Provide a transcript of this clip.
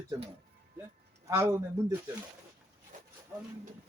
문제점은? 예? 다음에 문제점은?